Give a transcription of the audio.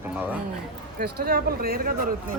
కృష్ణ చేపలు రేరుగా దొరుకుతున్నాయి.